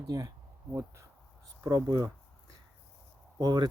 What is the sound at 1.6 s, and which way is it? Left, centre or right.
Speech, right.